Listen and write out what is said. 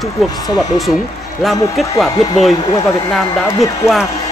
Chung cuộc sau loạt đấu súng là một kết quả tuyệt vời, U23 Việt Nam đã vượt qua.